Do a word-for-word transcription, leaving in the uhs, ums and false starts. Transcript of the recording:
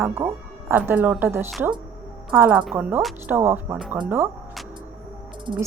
ಹಾಗೂ ಅರ್ಧ ಲೋಟದಷ್ಟು ಹಾಲು ಹಾಕ್ಕೊಂಡು ಸ್ಟವ್ ಆಫ್ ಮಾಡಿಕೊಂಡು. ಬಿಸಿ.